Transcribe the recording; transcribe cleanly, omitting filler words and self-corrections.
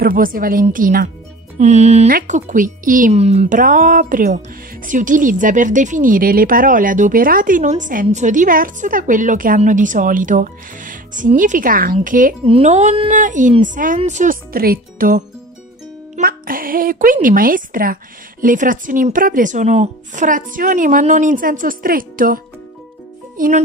Propose Valentina. Ecco qui, improprio. Si utilizza per definire le parole adoperate in un senso diverso da quello che hanno di solito. Significa anche non in senso stretto. Ma quindi, maestra, le frazioni improprie sono frazioni ma non in senso stretto? In un